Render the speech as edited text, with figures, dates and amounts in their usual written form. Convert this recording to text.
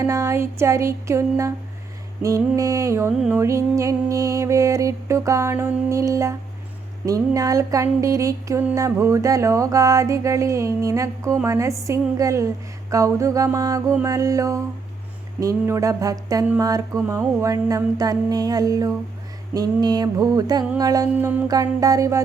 ചരിക്കുന്ന നിന്നെയൊന്നൊഴിഞ്ഞന്യേ വേറിട്ടു കാണുന്നില്ല. നിന്നാൽ കണ്ടിരിക്കുന്ന ഭൂതലോകാദികളിൽ നിനക്കു മനസ്സിങ്കൽ കൗതുകമാകുമല്ലോ. നിന്നുട ഭക്തന്മാർക്കുമൗവണ്ണം തന്നെയല്ലോ. നിന്നെ ഭൂതങ്ങളൊന്നും കണ്ടറിവ.